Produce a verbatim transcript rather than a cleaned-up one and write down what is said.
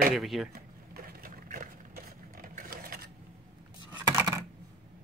Right over here.